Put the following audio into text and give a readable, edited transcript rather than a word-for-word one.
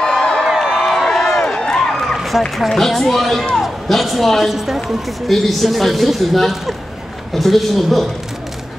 That's why AB 656 is not a traditional bill.